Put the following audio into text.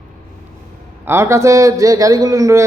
আমার কাছে যে গাড়িগুলো।